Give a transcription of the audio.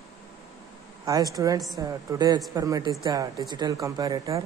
Hi students, today experiment is the digital comparator.